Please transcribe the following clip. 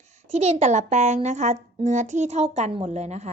ที่ดินแต่ละแปลงนะคะ เนื้อที่เท่ากันหมดเลยนะคะ